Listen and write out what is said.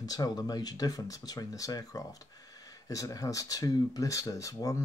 Can tell the major difference between this aircraft is that it has two blisters, one